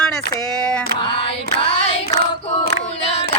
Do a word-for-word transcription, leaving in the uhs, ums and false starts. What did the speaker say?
છે. ભાઈ ભાઈ ગોકુળ.